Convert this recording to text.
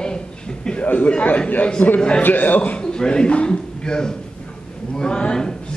I look like y'all going to jail. Ready? Go. 1,